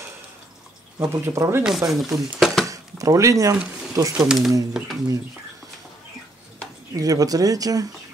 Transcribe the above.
На пульт управления, вот так, на пульт управления. То, что мы имеем. Две батарейки.